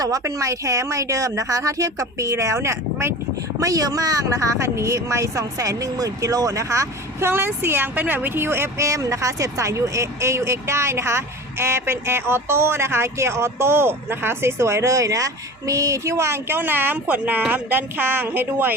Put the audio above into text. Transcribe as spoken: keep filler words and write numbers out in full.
แต่ว่าเป็นไมล์แท้ไมล์เดิมนะคะ ถ้าเทียบกับปีแล้วเนี่ยไม่ไม่เยอะมากนะคะคันนี้ไมล์สองแสนหนึ่งหมื่นกิโลนะคะ เครื่องเล่นเสียงเป็นแบบวิทยุ FM นะคะ เสียบสาย U A U X ได้นะคะ แอร์เป็นแอร์ออโต้นะคะ เกียร์ออโต้นะคะสวยๆเลยนะ มีที่วางแก้วน้ำขวดน้ำด้านข้างให้ด้วย